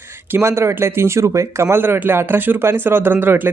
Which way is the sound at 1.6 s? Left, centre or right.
Right.